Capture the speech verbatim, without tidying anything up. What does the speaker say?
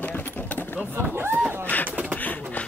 Don't fuck.